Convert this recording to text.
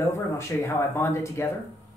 Over and I'll show you how I bond it together.